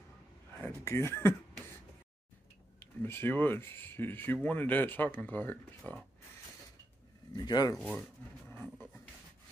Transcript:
I had to get it. But she wanted that shopping cart, so we got it for her.